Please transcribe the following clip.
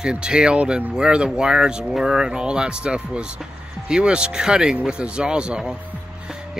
Entailed and where the wires were and all that stuff was, he was cutting with a Sawzall.